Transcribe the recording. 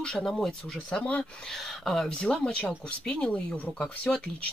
Она моется уже сама. Взяла мочалку, вспенила ее в руках, все отлично.